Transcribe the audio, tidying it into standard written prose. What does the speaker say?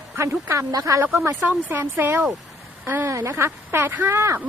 พันธุกรรมนะคะ แล้วก็มาซ่อมแซมเซลล์ นะคะ แต่ถ้า